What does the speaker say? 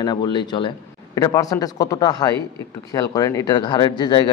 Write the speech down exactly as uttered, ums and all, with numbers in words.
না বললেই চলে। এটা পার্সেন্টেজ কতটা হাই একটু খেয়াল করেন। এটার ঘাড়ের যে জায়গা।